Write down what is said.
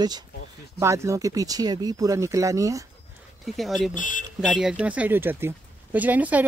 बादलों के पीछे अभी पूरा निकला नहीं है, ठीक है। और ये गाड़ी आ रही तो मैं साइड हो जाती हूँ। तो साइड।